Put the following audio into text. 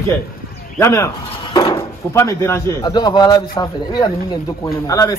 Kɛ. Y'a mɛn wa? Faut pas me déranger. A dɔn k'a fɔ Ala bɛ sanfɛ dɛ. I bɛ ka nin min kɛ, nin tɛ ko ɲɛnama ye. Ala bɛ.